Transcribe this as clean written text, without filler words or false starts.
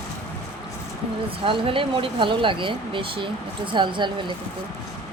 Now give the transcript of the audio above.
ঝাল হলে মুড়ি ভালো লাগে বেশি, একটু ঝাল ঝাল হলে কিন্তু।